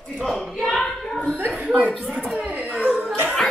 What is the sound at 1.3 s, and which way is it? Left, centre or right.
Speech, right.